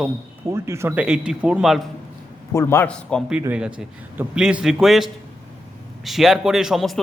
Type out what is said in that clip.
ফুল টিউশনটা 84 mark, full marks complete হয়ে গেছে। তো please request, share করে সমস্ত।